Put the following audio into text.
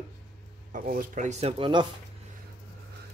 That one was pretty simple enough.